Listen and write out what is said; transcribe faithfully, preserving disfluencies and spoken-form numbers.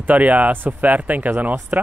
Vittoria sofferta in casa nostra.